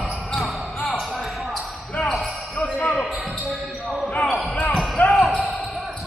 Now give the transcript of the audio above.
Bravo, bravo, bravo, još malo. Bravo, bravo, bravo!